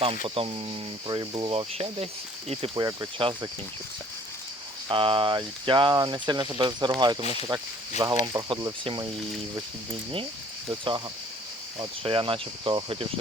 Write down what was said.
Там потім проїблував ще десь, і типу якось час закінчився. Я не сильно себе заругаю, тому що так загалом проходили всі мої вихідні дні до цього. От, що я начебто хотів щось.